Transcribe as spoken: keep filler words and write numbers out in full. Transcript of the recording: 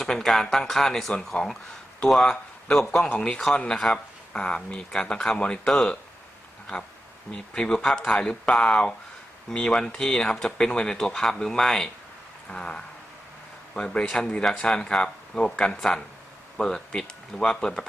จะเป็นการตั้งค่าในส่วนของตัวระบบกล้องของ Nikon นะครับมีการตั้งค่ามอนิเตอร์ นะครับ มี preview ภาพถ่ายหรือเปล่า มีวันที่นะครับจะเป็นไว้ในตัวภาพหรือไม่ vibration reduction ครับ ระบบกันสั่น เปิดปิด หรือว่าเปิดแบบ